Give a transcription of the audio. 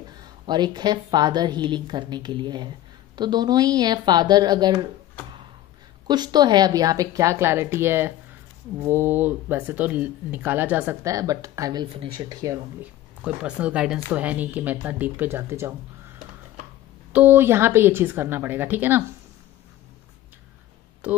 और एक है फादर हीलिंग करने के लिए है। तो दोनों ही है। फादर अगर कुछ तो है, अब यहाँ पे क्या क्लैरिटी है वो वैसे तो निकाला जा सकता है, but I will finish it here only. कोई पर्सनल गाइडेंस तो है नहीं कि मैं इतना डीप पे जाते जाऊँ, तो यहाँ पे ये चीज़ करना पड़ेगा, ठीक है ना। तो।